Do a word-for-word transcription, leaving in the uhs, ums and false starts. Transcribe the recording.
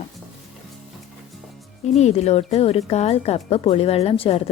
ഇനി ഇതിലോട്ട് ഒരു കാൽ കപ്പ് പുളിവെള്ളം ചേർത്ത്.